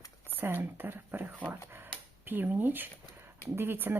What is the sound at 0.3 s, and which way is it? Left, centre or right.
Speech, right.